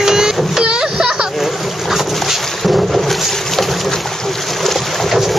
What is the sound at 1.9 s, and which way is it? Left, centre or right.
Boat, centre.